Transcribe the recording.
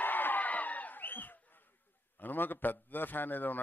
హనుమాకు పెద్ద ఫ్యాన్ ఏదో ఉన్నాడు.